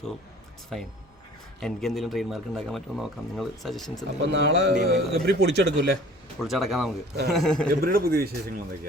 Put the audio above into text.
So it's fine. എനിക്ക് എന്തെങ്കിലും trade mark ഉണ്ടാക്കാൻ പറ്റുമോ നോക്കാം. നിങ്ങൾ സജഷൻസ്. അപ്പൊ നാളെ ഗബ്രി പൊളിച്ചെടുക്കൂല്ലേ? പൊളിച്ചടക്കാം നമുക്ക്. ഗബ്രിയുടെ പുതിയ വിശേഷങ്ങൾ എന്തൊക്കെയാ?